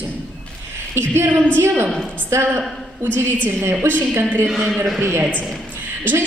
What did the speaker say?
Их первым делом стало удивительное, очень конкретное мероприятие.